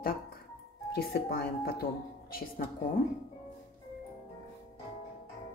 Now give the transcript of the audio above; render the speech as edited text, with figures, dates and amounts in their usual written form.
Так, присыпаем потом чесноком.